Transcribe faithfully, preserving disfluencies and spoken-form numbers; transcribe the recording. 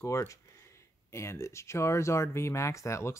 Scorch, and this Charizard V MAX that looks